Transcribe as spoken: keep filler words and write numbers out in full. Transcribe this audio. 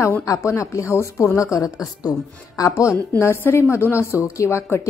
लावून आपण आपली हौस पूर्ण करत असतो. आपण नर्सरीमधून असो किंवा कटिंग.